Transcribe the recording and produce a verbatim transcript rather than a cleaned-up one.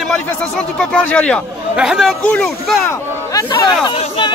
Manifestations du peuple algérien. احنا نقولوا جماعة جماعة.